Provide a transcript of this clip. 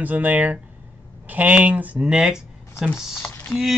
In there. Kings, Knicks, some stupid.